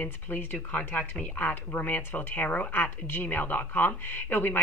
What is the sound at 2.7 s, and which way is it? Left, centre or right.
A woman's voice, left.